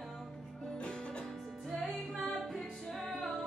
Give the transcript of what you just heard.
So take my picture.